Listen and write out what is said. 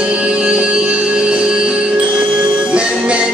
Man, man.